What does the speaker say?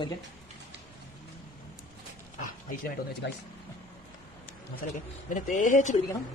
ഐശ്വര്യമായിട്ട് ഒന്ന് വെച്ച് ഗൈസ്, മസാലയൊക്കെ പിന്നെ തേച്ച് പിടിക്കണം.